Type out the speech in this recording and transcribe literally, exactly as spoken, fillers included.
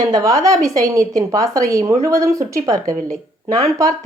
அந்த வாதாபி சைன்யத்தின் பாசறையை முழுவதும் சுற்றி பார்க்கவில்லை. நான் பார்த்தேன்.